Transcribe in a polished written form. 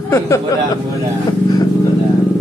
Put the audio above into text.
Menggoda, menggoda. Menggoda.